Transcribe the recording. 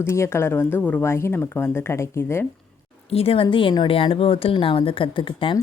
புதிய கலர் வந்து உருவாகி நமக்கு வந்து கிடைக்கிது. இதை வந்து என்னுடைய அனுபவத்தில் நான் வந்து கற்றுக்கிட்டேன்.